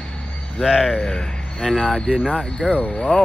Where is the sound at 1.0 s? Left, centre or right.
Centre.